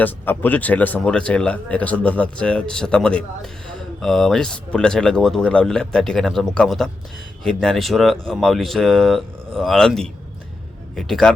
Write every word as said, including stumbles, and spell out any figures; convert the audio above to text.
Opposite साईडला, समोरच्या साईडला एका सद्भक्ताच्या शेतामध्ये, म्हणजेच पुढल्या साईडला गवत वगैरे लावलेलं आहे, त्या ठिकाणी आमचा मुक्काम होता. हे ज्ञानेश्वर माऊलीचं आळंदी हे ठिकाण.